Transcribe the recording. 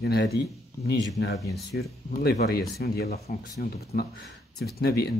إذا هادي منين جبناها؟ Bien sûr من les variations ديال la fonction. ضبطنا، ثبتنا بان.